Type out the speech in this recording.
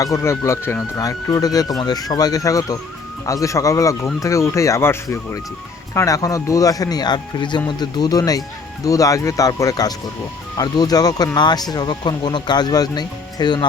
সাগর রায় blog channel নতুন আরেকটি ভিডিওতে তোমাদের সবাইকে স্বাগত। আজকে সকালবেলা ঘুম থেকে উঠেই আবার শুয়ে পড়েছি, কারণ এখনও দুধ আসেনি আর ফ্রিজের মধ্যে দুধও নেই। দুধ আসবে তারপরে কাজ করব। আর দুধ যতক্ষণ না আসছে ততক্ষণ কোনো কাজ বাজ নেই, সেই জন্য।